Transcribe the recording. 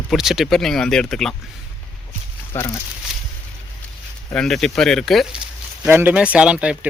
பிடிச்ச டிப்பர் நீங்கள் வந்து எடுத்துக்கலாம். பாருங்கள், ரெண்டு டிப்பர் இருக்குது. ரெண்டுமே சேலம் டைப்.